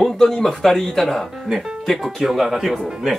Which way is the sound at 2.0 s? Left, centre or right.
Centre.